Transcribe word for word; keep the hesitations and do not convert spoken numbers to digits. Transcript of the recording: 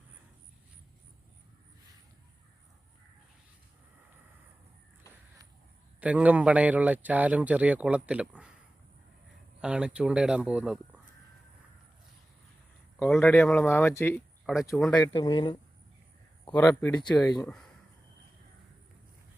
തെങ്ങും പണയിലുള്ള ചാലും ചെറിയ കുളത്തിലും ആണ് ചൂണ്ടയിടാൻ പോകുന്നത്. ഓൾറെഡി നമ്മൾ മാമച്ചി അവിടെ ചൂണ്ടയിട്ട് മീൻ കുറേ പിടിച്ചു കഴിഞ്ഞു.